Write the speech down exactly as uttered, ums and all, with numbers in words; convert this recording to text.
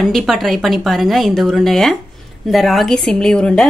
கண்டிப்பாக ட்ரை பண்ணி பாருங்கள் இந்த உருண்டையை. இந்த ராகி சிம்லி உருண்டை.